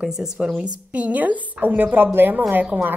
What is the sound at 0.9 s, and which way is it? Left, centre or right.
A woman's voice, right.